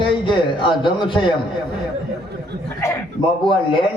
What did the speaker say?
કે આ જમશે એમ. બાપુ, આ લેન.